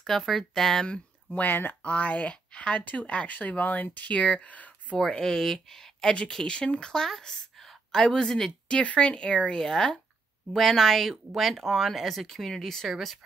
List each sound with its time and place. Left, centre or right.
0.0 s speech: centre
0.8 s speech: left
1.4 s speech: left
1.9 s speech: left
2.8 s speech: left
5.1 s speech: centre
8.6 s speech: left
10.5 s speech: centre